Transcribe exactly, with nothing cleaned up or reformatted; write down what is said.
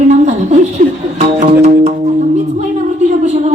परिणाम झाला. आता मीच महिनाभर तुझ्या.